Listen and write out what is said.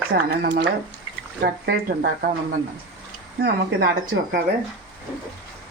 ആണ് നമ്മൾ കട്ട്ലേറ്റ് ഉണ്ടാക്കാൻ നമ്മൾ. നമുക്കിത് അടച്ചു വെക്കാവേ.